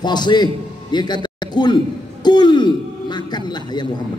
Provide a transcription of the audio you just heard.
Fasih. Dia kata kul, kul, makanlah ya Muhammad.